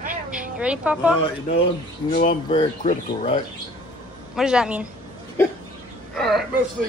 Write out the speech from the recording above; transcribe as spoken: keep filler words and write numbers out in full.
You ready, Papa? Uh, you know, I'm, you know, I'm very critical, right? What does that mean? All right, let's see.